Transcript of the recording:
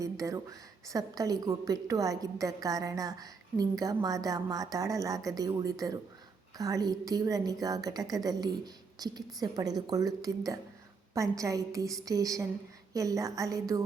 ಇದ್ದರು. ಸಪ್ತಳಿಗೂ ಪೆಟ್ಟು ಆಗಿದ್ದ ಕಾರಣ ನಿಂಗ ಮಾದ ಮಾತಾಡಲಾಗದೆ ಉಳಿದರು. ಕಾಳಿ ತೀವ್ರನಿಗಾ ಘಟಕದಲ್ಲಿ ಚಿಕಿತ್ಸೆ ಪಡೆದುಕೊಳ್ಳುತ್ತಿದ್ದ. ಪಂಚಾಯಿತಿ, ಸ್ಟೇಷನ್ ಎಲ್ಲ ಅಲೆದು.